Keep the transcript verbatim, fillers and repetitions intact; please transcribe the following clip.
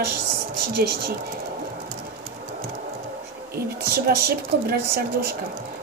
Masz z trzydzieści. I trzeba szybko brać serduszka.